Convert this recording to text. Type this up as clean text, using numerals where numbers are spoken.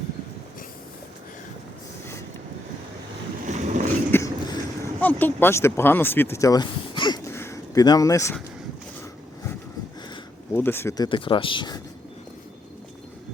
Вон тут, бачите, погано світить, але підемо вниз. Буде світити краще.